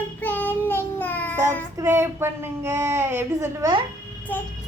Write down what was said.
Subscribe பண்ணுங்க. எப்படி சொல்லுவ?